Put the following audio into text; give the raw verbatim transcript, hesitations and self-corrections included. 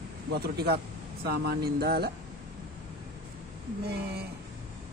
වතුර ටිකක් සාමාන්‍යයෙන් දාලා මේ.